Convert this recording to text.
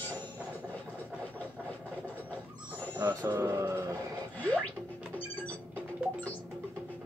Awesome.